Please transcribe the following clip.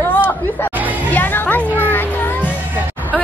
Yeah, no, this one.